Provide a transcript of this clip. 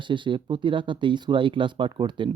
শেষে প্রতি রাকাতেই সূরা ইখলাস পাঠ করতেন।